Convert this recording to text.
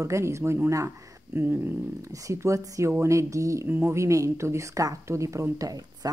Organismo in una situazione di movimento, di scatto, di prontezza.